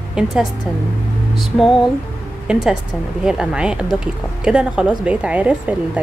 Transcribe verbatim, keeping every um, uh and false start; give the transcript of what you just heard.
Intestine، small intestine اللي هي الأمعاء الدقيقة. كده أنا خلاص بقيت عارف.